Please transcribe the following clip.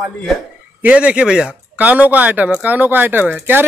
वाली है। ये देखिए भैया कानों का आइटम है, कानों का आइटम है। क्या?